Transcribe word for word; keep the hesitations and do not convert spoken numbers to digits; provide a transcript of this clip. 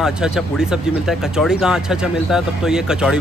अच्छा अच्छा पूड़ी सब्जी मिलता है, कचौड़ी कहाँ अच्छा अच्छा मिलता है, तब तो ये कचौड़ी।